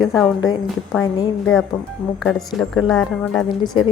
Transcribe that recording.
Sound എനിക്ക് പനിയുണ്ട്. അപ്പം മൂക്കടച്ചിലൊക്കെ ഉള്ള കാരണം കൊണ്ട് അതിന്റെ ചെറിയ.